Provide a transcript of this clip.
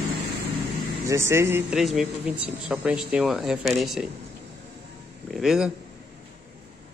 16 e 3,5 por 25, só pra gente ter uma referência aí. Beleza?